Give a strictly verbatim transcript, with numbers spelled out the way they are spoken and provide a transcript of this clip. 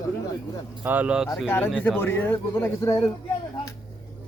হ্যাঁ, লক। আরে কারেন্ট দিছে বড়িয়ে বোঝো না কিছু না।